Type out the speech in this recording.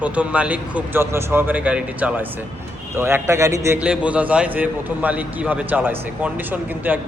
প্রথম মালিক খুব যত্ন সহকারে গাড়িটি চালাইছে। তো একটা গাড়ি দেখলেই বোঝা যায় যে প্রথম মালিক কিভাবে চালাইছে। কন্ডিশন কিন্তু।